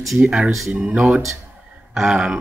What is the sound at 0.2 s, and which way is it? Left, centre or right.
Speech, centre.